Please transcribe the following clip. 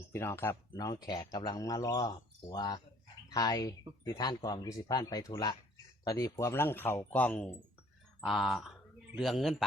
พี่น้องครับ น้องแขกกำลังมารอผัว ไทยที่ท่านกองอยุสิพานไปธุระตอนนี้ผัวกำลังเข่ากล้อง เรื่องเงิน